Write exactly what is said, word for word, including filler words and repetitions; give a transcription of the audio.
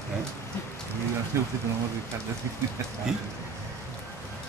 Eh? Chi?